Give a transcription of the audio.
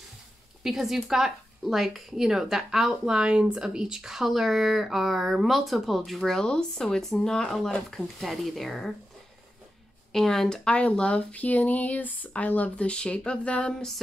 Because you've got, like, you know, the outlines of each color are multiple drills, so it's not a lot of confetti there. And I love peonies. I love the shape of them.